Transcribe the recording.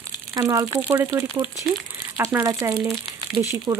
আমি অল্প করে তৈরি করছি, আপনারা চাইলে বেশি করে।